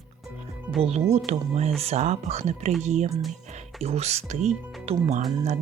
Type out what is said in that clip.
Болото має запах неприємний і густий туман над.